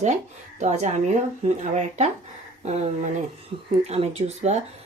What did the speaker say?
যায়। তো আজ আমিও আবার একটা মানে আমের জুস বা।